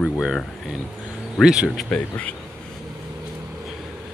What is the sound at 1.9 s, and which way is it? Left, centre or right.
Speech, left.